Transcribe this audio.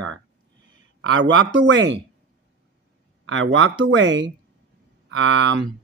I walked away. I walked away.